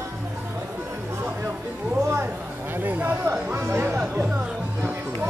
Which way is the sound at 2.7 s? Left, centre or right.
Right.